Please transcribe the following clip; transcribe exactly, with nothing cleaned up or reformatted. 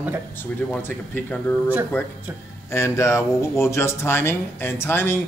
Okay. So we did want to take a peek under real quick. Sure, sure. And uh, we'll, we'll adjust timing. And timing.